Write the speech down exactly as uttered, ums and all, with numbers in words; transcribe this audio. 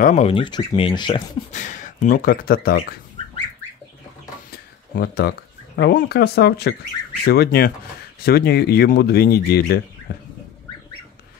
У них чуть меньше. Ну, как-то так. Вот так. А он красавчик. Сегодня, сегодня ему две недели.